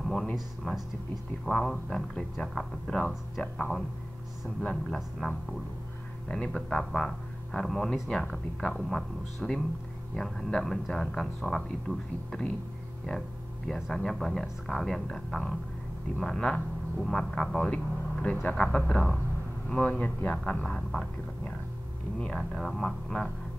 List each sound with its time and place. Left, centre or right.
0.0 s a man's voice: centre
13.7 s a man's voice: centre
17.6 s speech: centre
20.6 s a man's voice: centre
22.4 s a man's voice: centre